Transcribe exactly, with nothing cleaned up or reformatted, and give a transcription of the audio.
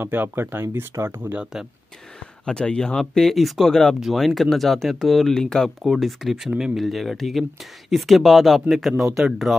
पे आपका टाइम भी स्टार्ट हो जाता है। अच्छा, यहाँ पे इसको अगर आप ज्वाइन करना चाहते हैं तो लिंक आपको डिस्क्रिप्शन में मिल जाएगा, ठीक है। इसके बाद आपने करना होता है ड्रा।